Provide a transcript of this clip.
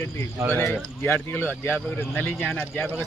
ഇതുപോലെ വിദ്യാർത്ഥികളും അധ്യാപകരും. ഇന്നലെ ഞാൻ അധ്യാപക